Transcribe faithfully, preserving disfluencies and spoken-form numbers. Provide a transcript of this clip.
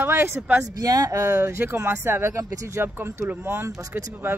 Travail se passe bien. Euh, j'ai commencé avec un petit job comme tout le monde parce que tu peux pas.